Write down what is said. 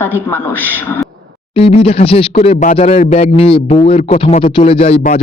শতাধিক মানুষ। টিভি দেখা শেষ করে বাজারের ব্যাগ নিয়ে বউয়ের কথা মতো চলে যাই বাজার।